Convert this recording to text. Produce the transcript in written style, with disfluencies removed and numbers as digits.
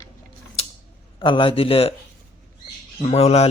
আল্লাহ দিলে মাওলা।